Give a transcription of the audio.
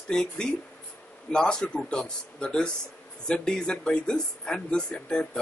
Take the last two terms, that is ZdZ by this and this entire term.